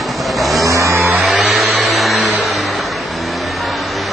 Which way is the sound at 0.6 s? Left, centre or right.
Right.